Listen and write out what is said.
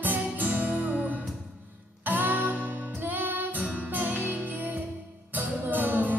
Met you, I'll never make it alone.